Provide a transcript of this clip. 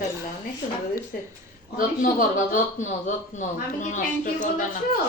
অনেক সুন্দর হয়েছে। যত্ন করবা, যত্ন যত্ন, কোনো নষ্ট করবা না।